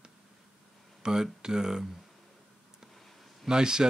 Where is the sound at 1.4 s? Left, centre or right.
Centre.